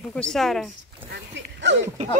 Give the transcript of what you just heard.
Gusara.